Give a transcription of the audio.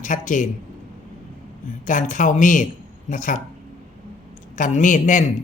ชัดเจน การเข้ามีดนะครับ กันมีดแน่น